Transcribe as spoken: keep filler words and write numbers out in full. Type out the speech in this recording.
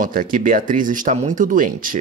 Que Beatriz está muito doente.